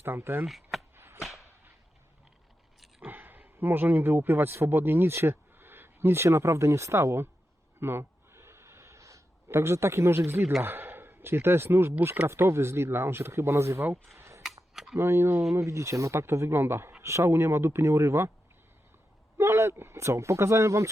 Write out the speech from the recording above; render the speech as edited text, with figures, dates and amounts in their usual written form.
Tamten. Można nim wyłupywać swobodnie, nic się naprawdę nie stało. No. Także taki nożyk z Lidla. Czyli to jest nóż bushcraftowy z Lidla, on się to chyba nazywał. No i no widzicie, no tak to wygląda. Szału nie ma, dupy nie urywa. No ale co, pokazałem wam.